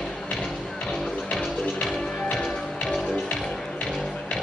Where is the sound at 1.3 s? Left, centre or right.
Centre.